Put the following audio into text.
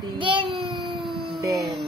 Den. Den.